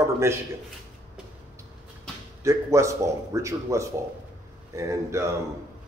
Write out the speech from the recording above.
Arbor, Michigan. Dick Westfall, Richard Westfall. And